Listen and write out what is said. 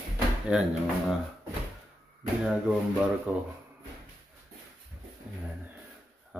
Ayan, yung mga ginagawang barko. Ayan.